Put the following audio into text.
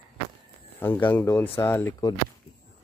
Hanggang doon sa likod.